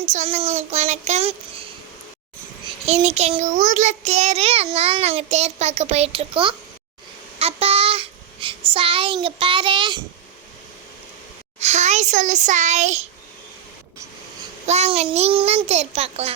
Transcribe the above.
சொந்தங்களுக்கு வணக்கம். இன்னைக்கு எங்கள் ஊரில் தேர், அதனால நாங்கள் தேர் பார்க்க போயிட்டுருக்கோம். அப்பா சாய் இங்கே பாரு, ஹாய் சொல்லு சாய். வாங்க நீங்களும் தேர் பார்க்கலாம்.